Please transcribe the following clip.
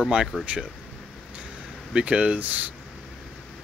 Microchip, because